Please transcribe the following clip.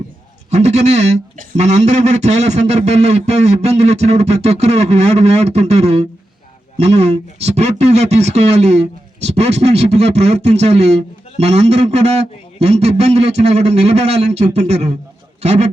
అందుకనే మనందరం కూడా చాలా సందర్భాల్లో ఇబ్బందులు వచ్చినప్పుడు ప్రతి ఒక్కరూ ఒక వాడుతుంటారు. మనం స్పోర్టివ్గా తీసుకోవాలి, స్పోర్ట్స్మెన్షిప్గా ప్రవర్తించాలి, మనందరం కూడా ఎంత ఇబ్బందులు వచ్చినా కూడా నిలబడాలని చెప్తుంటారు. కాబట్టి.